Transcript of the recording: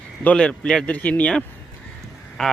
দলের প্লেয়ারদেরকে নিয়ে।